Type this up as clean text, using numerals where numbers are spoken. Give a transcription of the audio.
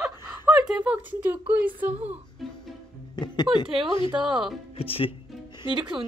헐, 대박. 진짜 웃고 있어. 헐, 대박이다. 그치? 근데 이렇게.